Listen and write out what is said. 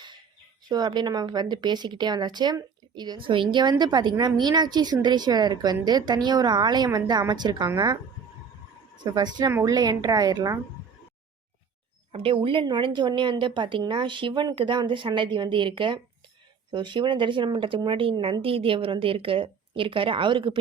So அப்படியே நம்ம வந்து பேசிக்கிட்டே வந்தாச்சு. இது ஸோ இங்கே வந்து பார்த்திங்கன்னா மீனாட்சி சுந்தரேஸ்வரருக்கு வந்து தனியாக ஒரு ஆலயம் வந்து அமைச்சிருக்காங்க. ஸோ ஃபஸ்ட்டு நம்ம உள்ளே என்ட்ரு ஆயிடலாம். அப்படியே உள்ளே நுழைஞ்ச உடனே வந்து பார்த்திங்கன்னா சிவனுக்கு தான் வந்து சன்னதி வந்து இருக்குது. ஸோ சிவனை தரிசனம் பண்ணுறதுக்கு முன்னாடி நந்தி தேவர் வந்து இருக்கார். அவருக்கு.